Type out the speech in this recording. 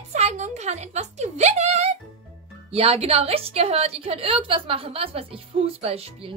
Zeigen und kann etwas gewinnen. Ja, genau, richtig gehört. Ihr könnt irgendwas machen, was weiß ich, Fußball spielen.